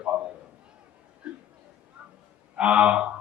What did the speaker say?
Father.